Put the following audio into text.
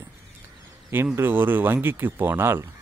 இன்று ஒரு வங்கிக்கு போனால்